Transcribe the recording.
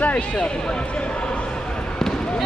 Дальше.